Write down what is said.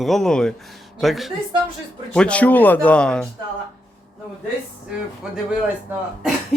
Голови. Так Ні, ну, десь там щось прочитала, почула, десь там да. прочитала. Ну, десь подивилась на.